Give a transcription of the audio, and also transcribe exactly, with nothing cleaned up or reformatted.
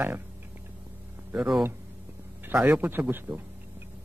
Tayo. Pero sa ayaw ko't sa gusto,